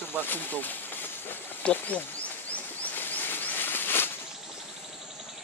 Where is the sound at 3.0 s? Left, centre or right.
Left.